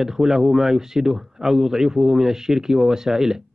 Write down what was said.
يدخله ما يفسده أو يضعفه من الشرك ووسائله.